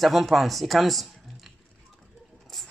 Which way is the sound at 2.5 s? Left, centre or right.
Centre.